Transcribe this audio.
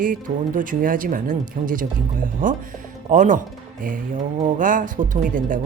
돈도 중요하지만은 경제적인 거요. 언어, 예, 영어가 소통이 된다고.